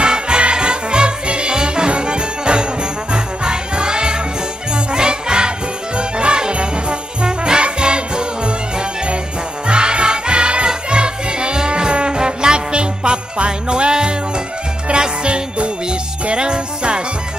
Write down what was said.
Para o seu filhinho, Papai Noel, sentado no colinho, trazendo o dinheiro para dar ao seu filhinho. Lá vem Papai Noel, trazendo esperanças.